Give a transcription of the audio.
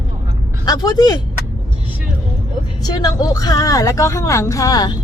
อ่ะพูดสิ ชื่อน้องอุค่ะ แล้วก็ข้างหลังค่ะ